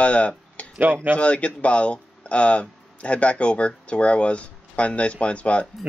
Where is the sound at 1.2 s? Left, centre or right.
Left.